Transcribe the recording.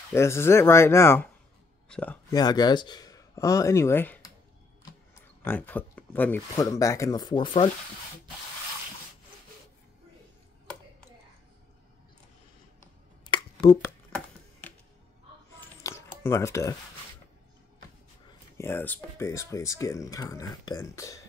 This is it right now. So, yeah, guys. Anyway, let me put them back in the forefront. Boop. I'm gonna have to, yeah, this base plate's getting kind of bent.